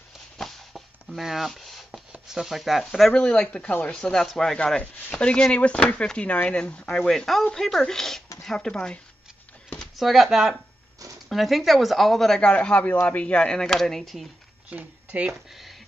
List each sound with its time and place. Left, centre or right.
0.4 s chopping: centre
2.2 s speech: centre
3.1 s speech: centre
5.2 s speech: left
9.9 s speech: centre
12.4 s speech: centre
13.7 s speech: centre
14.8 s speech: right